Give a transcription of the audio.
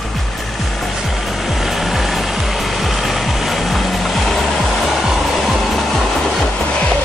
(no speech)